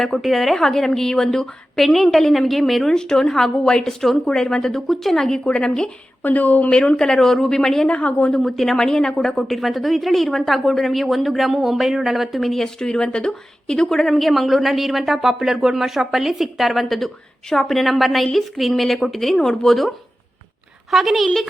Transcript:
ಕೊಟ್ಟಿದ್ದಾರೆ. ಹಾಗೆ ನಮಗೆ ಈ ಒಂದು ಪೆಂಡೆಂಟ್ ಅಲ್ಲಿ ನಮಗೆ ಮೆರೂನ್ ಸ್ಟೋನ್ ಹಾಗೂ ವೈಟ್ ಸ್ಟೋನ್ ಕೂಡ ಇರುವಂತದ್ದು. ಕುಚ್ಚನಾಗಿ ಕೂಡ ನಮಗೆ ಒಂದು ಮೆರೂನ್ ಕಲರ್ ರೂಬಿ ಮಣಿಯನ್ನ ಹಾಗೂ ಒಂದು ಮುತ್ತಿನ ಮಣಿಯನ್ನ ಕೂಡ ಕೊಟ್ಟಿರುವಂತದ್ದು. ಇದರಲ್ಲಿ ಇರುವಂತಹ ಗೋಲ್ಡ್ ನಮಗೆ 1 ಗ್ರಾಮು 940 ಮಿಲಿಯಷ್ಟು ಇರುವಂತದ್ದು. ಇದು ಕೂಡ ನಮಗೆ ಮಂಗಳೂರಿನಲ್ಲಿ ಇರುವಂತಹ popular gold mart shop ಅಲ್ಲಿ ಸಿಗ್ತಾ ಇರುವಂತದ್ದು. ಶಾಪಿನ ನಂಬರ್ನ ಇಲ್ಲಿ ಸ್ಕ್ರೀನ್ ಮೇಲೆ ಕೊಟ್ಟಿದ್ದೀನಿ, ನೋಡ್ಬೋದು. ಹಾಗೆಯೇ ಇಲ್ಲಿ.